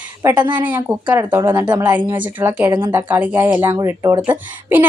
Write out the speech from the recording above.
പെട്ടെന്ന് തന്നെ ഞാൻ കുക്കർ എടുത്തോണ്ട് വന്നിട്ട് നമ്മൾ അരിഞ്ഞു വെച്ചിട്ടുള്ള കിഴങ്ങും തക്കാളിക്കായും എല്ലാം കൂടി ഇട്ട് കൊടുത്ത് പിന്നെ.